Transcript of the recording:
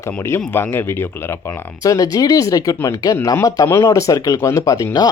முடியும். வாங்க வீடியோக்குள்ளே போகலாம். ஸோ இந்த ஜிடிஎஸ் ரெக்ரூட்மெண்ட்க்கு நம்ம தமிழ்நாடு சர்க்கிளுக்கு வந்து பார்த்தீங்கன்னா